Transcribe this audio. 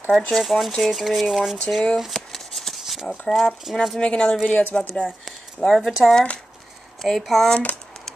Card trick 1 2 3 1 2. Oh crap. I'm gonna have to make another video. It's about to die. Larvitar, Aipom,